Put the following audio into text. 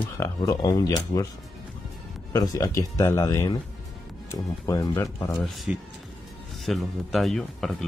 Hasbro o un Jazwares. Pero sí, aquí está el ADN, como pueden ver, para ver si se los detallo, para que